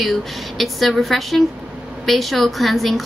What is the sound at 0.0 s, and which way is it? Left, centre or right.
Speech, centre.